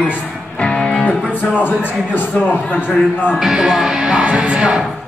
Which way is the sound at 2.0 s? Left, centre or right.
Left.